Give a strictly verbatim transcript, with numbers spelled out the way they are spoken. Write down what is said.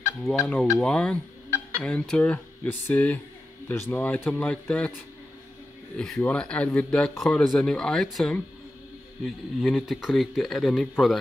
one oh one, enter. You see there's no item like that. If you wanna add with that code as a new item, you, you need to click the add a new product.